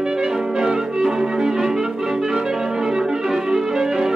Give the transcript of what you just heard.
(no speech)